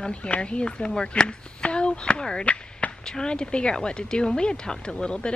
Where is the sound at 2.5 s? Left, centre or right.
Left.